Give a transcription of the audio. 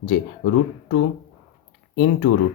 যে root two into root.